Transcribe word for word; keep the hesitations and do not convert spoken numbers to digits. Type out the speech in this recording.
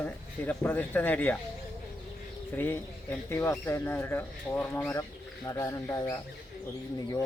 സ്ഥിരപ്രതിഷ്ഠ നേടിയ Shri M T Vasudevan നായരുടെ ഓർമ്മമരം നടാനുണ്ടായ ഒരു നിയോഗം.